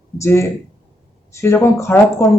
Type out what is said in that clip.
যে সে যখন খারাপ কর্ম।